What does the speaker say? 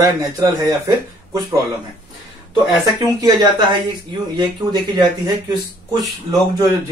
है, नेचुरल है या फिर कुछ प्रॉब्लम है। तो ऐसा क्यों किया जाता है, ये क्यों देखी जाती है कि कुछ लोग जो